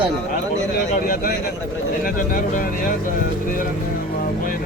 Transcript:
என்ன சொன்னார்? உடனடியாக ஸ்ரீதரன் போய்.